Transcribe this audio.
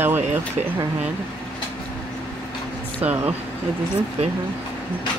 That way it'll fit her head. So it doesn't fit her.